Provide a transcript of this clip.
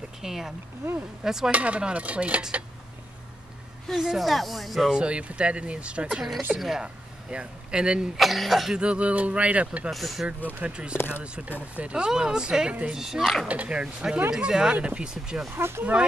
The can. That's why I have it on a plate. Whose is that one? So you put that in the instructions. Yeah. Yeah. And then you do the little write-up about the third world countries and how this would benefit as well, so that the parents know that it's more than a piece of junk. Right.